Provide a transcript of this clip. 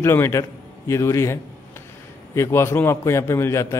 Kilometre ये दूरी है। एक वॉशरूम आपको यहाँ पे मिल जाता है।